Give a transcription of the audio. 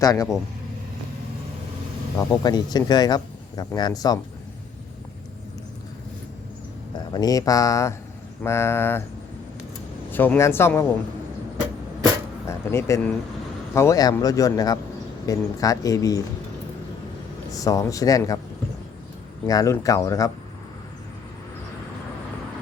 ท่านครับผม มาพบกันอีกเช่นเคยครับกับงานซ่อม วันนี้พามา ชมงานซ่อมครับผม ตัวนี้เป็น power amp รถยนต์นะครับ เป็นคลาส AB 2 Channel ครับ งานรุ่นเก่านะครับ